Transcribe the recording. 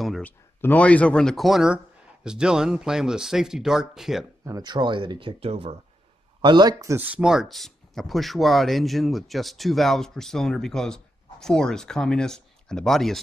Cylinders. The noise over in the corner is Dylan playing with a safety dart kit and a trolley that he kicked over. I like the Smarts, a pushrod engine with just two valves per cylinder because four is communist and the body is